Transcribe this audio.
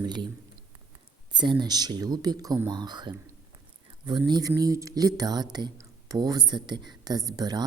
Це наші любі комахи. Вони вміють літати, повзати та збирати.